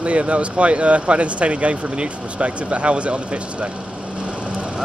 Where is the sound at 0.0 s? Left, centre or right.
Right.